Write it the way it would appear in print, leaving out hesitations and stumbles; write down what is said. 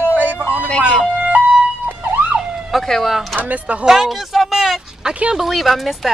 Favor on the Thank you. Okay, well, I missed the whole. Thank you so much. I can't believe I missed that.